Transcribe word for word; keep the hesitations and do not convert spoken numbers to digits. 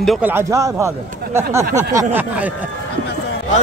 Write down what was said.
صندوق العجائب هذا.